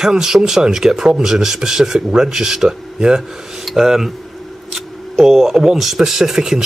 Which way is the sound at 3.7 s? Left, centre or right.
Centre.